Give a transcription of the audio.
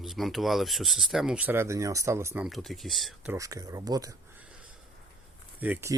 Змонтували всю систему всередині, осталось нам тут якісь трошки роботи, які